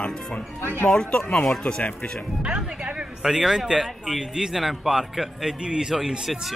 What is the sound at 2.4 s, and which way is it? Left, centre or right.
Speech, centre.